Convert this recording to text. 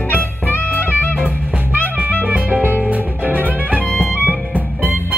(no speech)